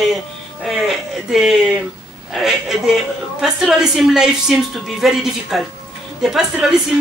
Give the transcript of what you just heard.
The pastoralism life seems to be very difficult. The pastoralism.